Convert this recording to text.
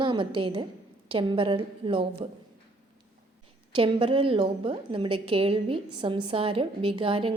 മൂന്നാമത്തേത് temporal lobe. Temporal lobe നമ്മുടെ കേൾവി, സംസാരം, വികാരങ്ങൾ.